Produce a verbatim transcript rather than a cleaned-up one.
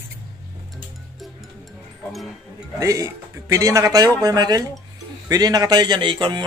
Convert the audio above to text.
Di, pwede nakatayo, Kuya Michael? Pwede nakatayo dyan, ikuan mo.